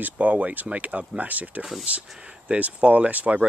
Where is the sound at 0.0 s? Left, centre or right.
Right.